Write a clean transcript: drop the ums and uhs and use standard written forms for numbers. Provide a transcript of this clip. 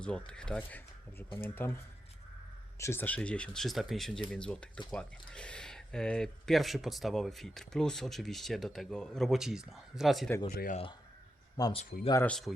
Zł, tak? Dobrze pamiętam? 360, 359 zł dokładnie. Pierwszy podstawowy filtr, plus oczywiście do tego robocizna. Z racji tego, że ja mam swój garaż, swój